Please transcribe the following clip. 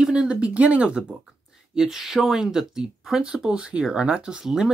Even in the beginning of the book, it's showing that the principles here are not just limited.